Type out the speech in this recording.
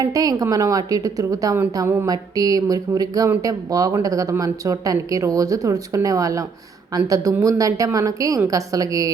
అంటే ఇంకా మనం అటు ఇటు తిరుగుతూ ఉంటాము, మట్టి మురికి మురికిగా ఉంటే బాగుండదు కదా మనం చూడటానికి. రోజు తుడుచుకునే వాళ్ళం. అంత దుమ్ము ఉందంటే మనకి ఇంక అసలుకి.